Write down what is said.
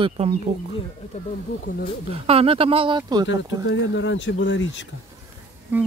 Бамбук. Не, это бамбук, он, да. А, ну это молодой Тут, наверное, раньше была речка.